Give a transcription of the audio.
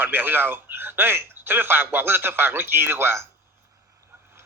อดแม่คือเราเฮ้ยฉันไปฝากบอกว่าจะฝากน้องจีดีกว่า